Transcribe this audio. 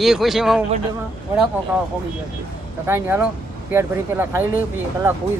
એ ખુશીમાં હું બર્થડેમાં વડાપાવ ખાવા પહોંચી ગયો છું. તો કાંઈ નહીં, હાલો પેટ ભરી પેલા ખાઈ લઈ, પછી કલાક સુઈ.